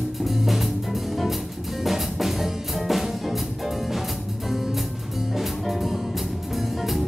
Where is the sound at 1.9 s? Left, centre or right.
Centre.